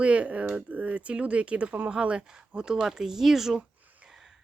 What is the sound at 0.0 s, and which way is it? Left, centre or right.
Speech, right.